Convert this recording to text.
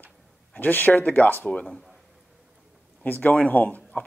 I just shared the gospel with him. He's going home. I'll